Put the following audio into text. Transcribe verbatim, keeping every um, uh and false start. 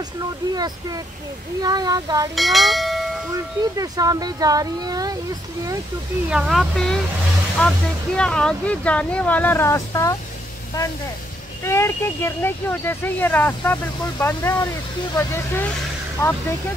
Lodhi estate की। जी हाँ, यहाँ गाड़ियाँ उल्टी दिशा में जा रही हैं, इसलिए क्योंकि यहाँ पे आप देखिए आगे जाने वाला रास्ता बंद है। पेड़ के गिरने की वजह से ये रास्ता बिल्कुल बंद है और इसकी वजह से आप देखिए।